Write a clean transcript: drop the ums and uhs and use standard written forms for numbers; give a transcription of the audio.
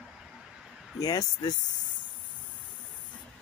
Yes, this.